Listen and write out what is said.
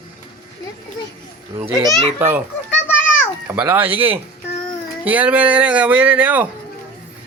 Sige, beli pa oh. Kabalaw. Kabalo, sige. Sige, ano ba yun? Kabalo niyo.